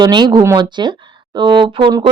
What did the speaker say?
দুজনেই ঘুমোচ্ছে। তো ফোন।